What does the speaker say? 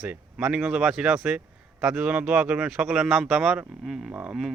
মানিকগঞ্জবাসীরা আছে, তাদের জন্য দোয়া করবেন। সকলের নাম তো আমার।